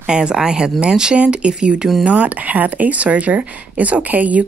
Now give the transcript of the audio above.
As I have mentioned, if you do not have a serger, it's okay. You